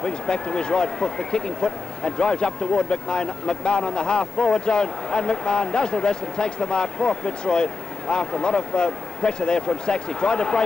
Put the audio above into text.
Swings back to his right foot, the kicking foot, and drives up toward McMahon on the half-forward zone, and McMahon does the rest and takes the mark for Fitzroy after a lot of pressure there from Saxey. Tried to break.